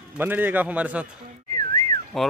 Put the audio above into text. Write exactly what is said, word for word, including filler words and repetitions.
बने रहिएगा आप हमारे साथ। और।